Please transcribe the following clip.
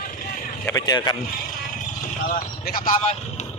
เดี๋ยวไปเจอกัน เดี๋ยวขับตามไป